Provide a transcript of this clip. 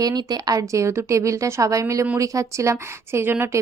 নিতে। আর যেহেতু টেবিলটা সবাই মিলে মুড়ি খাচ্ছিলাম, সেই জন্য।